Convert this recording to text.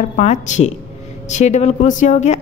5 6, 6 double crochet हो गया।